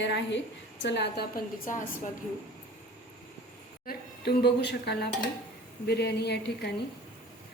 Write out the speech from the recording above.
आहे. चला, आता आपण तिचा आस्वाद घेऊ. तर तुम्ही बघू शकाल, आपली बिर्याणी या ठिकाणी.